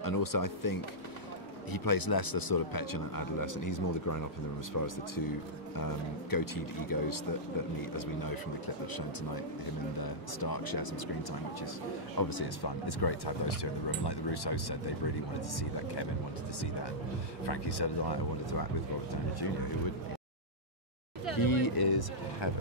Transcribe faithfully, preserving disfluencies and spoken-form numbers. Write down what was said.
And also I think he plays less the sort of petulant adolescent. He's more the grown-up in the room as far as the two um, goateed egos that, that meet, as we know from the clip that's shown tonight. Him and uh, Stark share some screen time, which is obviously it's fun. It's great to have those two in the room. Like the Russos said, they really wanted to see that. Kevin wanted to see that. Frankie said, I wanted to act with Robert Downey Junior Who wouldn't? He is heaven.